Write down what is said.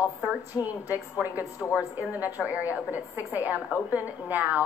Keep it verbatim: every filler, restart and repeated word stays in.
All thirteen Dick's Sporting Goods stores in the metro area open at six A M Open now.